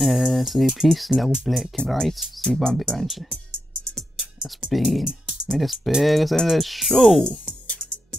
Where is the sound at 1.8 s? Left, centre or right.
Left.